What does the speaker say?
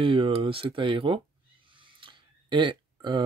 Cet aéro. Et